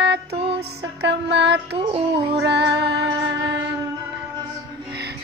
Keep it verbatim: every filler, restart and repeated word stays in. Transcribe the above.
Nato sa kamatuoran.